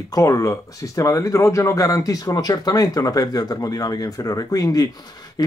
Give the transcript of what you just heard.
Col sistema dell'idrogeno garantiscono certamente una perdita termodinamica inferiore, quindi il